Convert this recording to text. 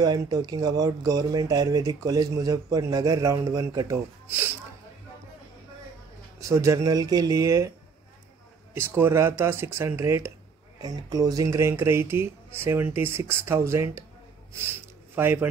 I am talking about Government Ayurvedic College Muzaffarnagar round 1 cut off. So general के लिए score रहा था 600 and closing rank रही थी 76,500।